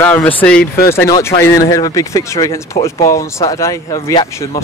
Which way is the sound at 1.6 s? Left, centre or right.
Left.